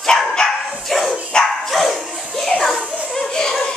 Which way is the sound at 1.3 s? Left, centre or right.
Left.